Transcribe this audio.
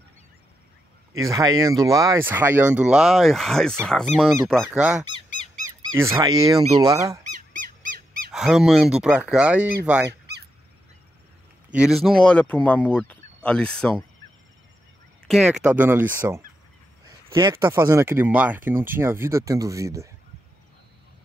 Israendo lá, israiando lá, rasmando para cá, israendo lá, ramando para cá e vai. E eles não olham para o Mar Morto a lição. Quem é que está dando a lição? Quem é que está fazendo aquele mar que não tinha vida tendo vida?